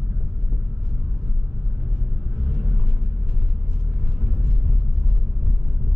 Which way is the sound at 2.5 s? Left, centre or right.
Centre.